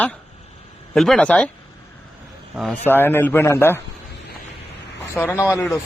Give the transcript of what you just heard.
వెళ్ళిపోయినా సాయి? సాయి అని వెళ్ళిపోయినంట. సొరణ వాళ్ళు కూడా.